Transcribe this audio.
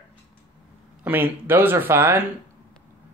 I mean, those are fine.